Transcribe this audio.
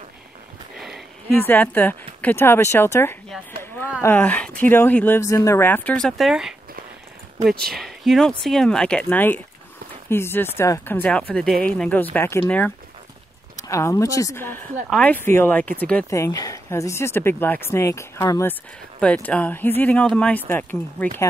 He's at the Catawba shelter. Yes, it was. Tito, he lives in the rafters up there, which you don't see him like at night. He's just comes out for the day and then goes back in there. Which is, I feel like it's a good thing because he's just a big black snake, harmless, but he's eating all the mice that can wreak havoc.